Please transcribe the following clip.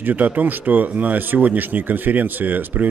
Идет о том, что на сегодняшней конференции.